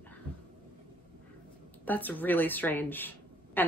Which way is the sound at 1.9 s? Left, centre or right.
Centre.